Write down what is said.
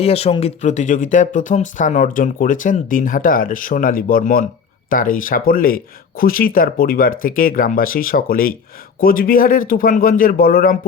সঙ্গীত প্রতিযোগিতায় প্রথম স্থান অর্জন করেছেন দিনহাটার সোনালী বর্মন। তার এই সাফল্যে খুশি তার পরিবার থেকে গ্রামবাসী সকলেই। কোচবিহারের তুফানগঞ্জের বলরামপুর।